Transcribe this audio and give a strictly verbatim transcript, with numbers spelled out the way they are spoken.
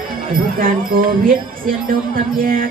ผู้การโกวิทเซียนดมตำแย